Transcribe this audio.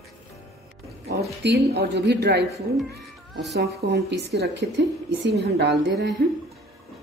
और तिल और जो भी ड्राई फ्रूट और सौंफ को हम पीस के रखे थे इसी में हम डाल दे रहे हैं।